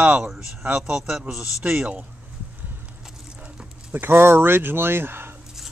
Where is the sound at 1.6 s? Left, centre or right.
Centre.